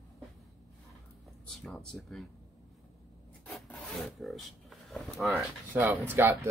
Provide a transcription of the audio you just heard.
It's not zipping. There it goes. Alright, so it's got